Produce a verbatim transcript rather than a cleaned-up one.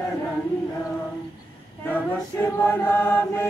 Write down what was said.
रंग, तव शुभ नामे।